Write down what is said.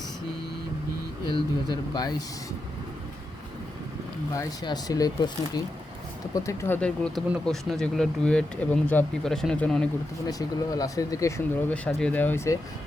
CBL 2022-22-এ আসছিল এই প্রশ্নটি। তো প্রত্যেকটি অধ্যায়ের গুরুত্বপূর্ণ প্রশ্ন যেগুলো ডুয়েট এবং জব প্রিপারেশনের জন্য অনেক গুরুত্বপূর্ণ, সেগুলো লাস্টের দিকে সুন্দরভাবে সাজিয়ে দেওয়া হয়েছে।